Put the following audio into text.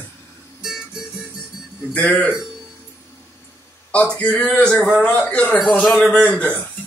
De adquirir esa enfermedad irresponsablemente.